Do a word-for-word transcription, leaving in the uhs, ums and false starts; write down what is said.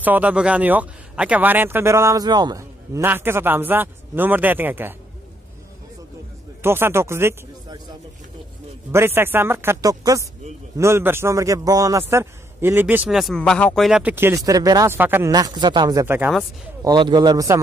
Savdo bo'lgani yo'q. Aka, variant qilib bera olamizmi yo'qmi? Naqdga sotamiz, a? Nomerni ayting aka. to'qson to'qqizlik bir yuz sakson bir qirq to'qqiz nol bir shu nomerga bog'lanasizlar. ellik besh million so'm baho qo'yilyapti, kelishtirib beramiz, faqat naqdga sotamiz debdi akamiz. Oladiganlar bo'lsa.